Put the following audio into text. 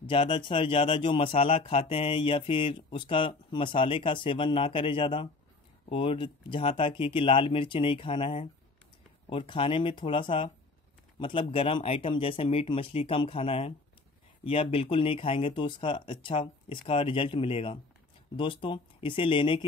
ज़्यादा से ज़्यादा जो मसाला खाते हैं या फिर उसका मसाले का सेवन ना करें ज़्यादा, और जहाँ तक है कि लाल मिर्च नहीं खाना है, और खाने में थोड़ा सा मतलब गर्म आइटम जैसे मीट मछली कम खाना है या बिल्कुल नहीं खाएंगे तो उसका अच्छा इसका रिजल्ट मिलेगा। दोस्तों, इसे लेने के